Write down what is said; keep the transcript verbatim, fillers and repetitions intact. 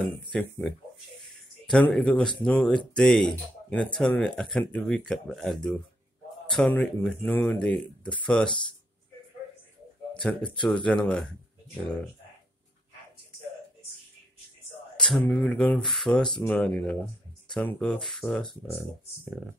Simply. Tell me it was no day. You know, tell me I can't recap what I do. Tell me it was no day, the first twenty-two January, you know. Tell me we'll go first, man, you know. Tell me go first, man, you know.